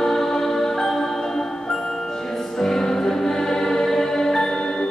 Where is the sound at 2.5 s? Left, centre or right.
Centre.